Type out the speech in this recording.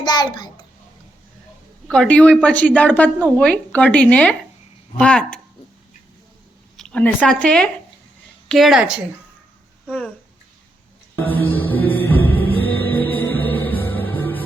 દાળ ભાત. કઢી હોય પછી દાળ ભાતનું હોય, કઢીને ભાત અને સાથે કેળા છે.